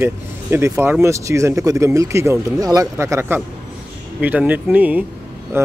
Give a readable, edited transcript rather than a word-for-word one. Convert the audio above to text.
ఇది farmers cheese అంటే కొద్దిగా మిల్కీగా ఉంటుంది. అలా రకరకాలు వీటన్నిటినీ.